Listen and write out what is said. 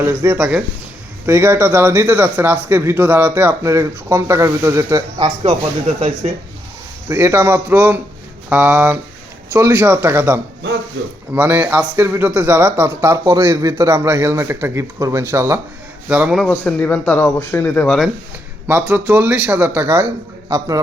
Mileage দিয়ে থাকে। তো এই গাড়িটা যারা নিতে যাচ্ছেন আজকে ভিডিও ধারাতে আপনার কম টাকার ভিতর যেটা আজকে অফার দিতে চাইছি, তো এটা মাত্র 40,000 টাকা দাম। মাত্র। মানে আজকের ভিডিওতে যারা, তারপরে এর ভিতরে আমরা হেলমেট একটা গিফট করবো ইনশাআল্লাহ। যারা মনে করছেন নেবেন তারা অবশ্যই নিতে পারেন। মাত্র 40,000 টাকায় আপনারা।